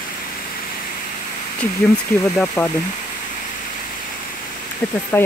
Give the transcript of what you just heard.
Чегемские водопады. Это